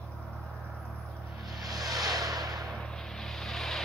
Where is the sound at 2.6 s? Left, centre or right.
Centre.